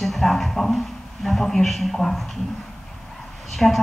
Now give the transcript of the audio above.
Tratwą na powierzchni gładkiej. Światła.